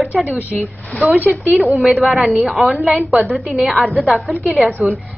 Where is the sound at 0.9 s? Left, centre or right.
Left.